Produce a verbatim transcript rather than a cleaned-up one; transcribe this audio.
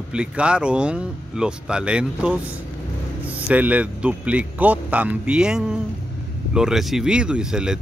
Duplicaron los talentos, se les duplicó también lo recibido y se les